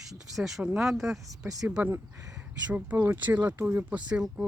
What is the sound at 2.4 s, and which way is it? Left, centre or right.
Speech, right.